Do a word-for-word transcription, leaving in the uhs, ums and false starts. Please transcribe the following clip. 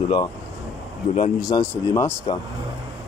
De la, de la nuisance des masques.